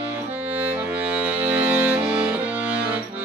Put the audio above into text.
(no speech)